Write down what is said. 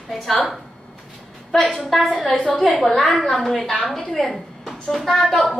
Hai chấm. Vậy chúng ta sẽ lấy số thuyền của Lan là 18 cái thuyền. Chúng ta cộng.